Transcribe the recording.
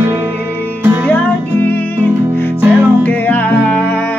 De aquí, sé lo que hay.